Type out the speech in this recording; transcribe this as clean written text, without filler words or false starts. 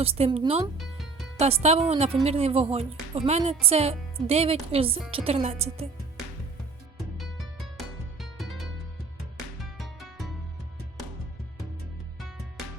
Товстим дном та ставимо на помірний вогонь. В мене це 9 з 14.